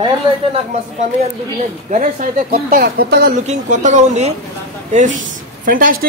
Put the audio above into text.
టైర్లు అయితే నాకు మస్తు ఫన్నీ అనిపించింది. గణేష్ అయితే కొత్తగా లుకింగ్ కొత్తగా ఉంది. It's fantastic.